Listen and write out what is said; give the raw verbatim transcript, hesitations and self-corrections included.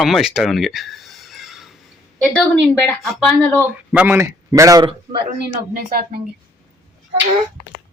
ಅಮ್ಮ ಇಷ್ಟ ಅವನಿಗೆ. ಎದ್ದೋಗು ನೀನ್, ಬೇಡ ಅಪ್ಪ ಅಂದಲ್ಲ, ಹೋಗು. ಬಾ ಮಗನೇ, ಬೇಡ ಅವರು. ಬರು, ನೀನ್ ಒಬ್ನೇ ಸಾಕ್ ನಂಗೆ.